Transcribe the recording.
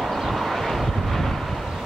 (no speech)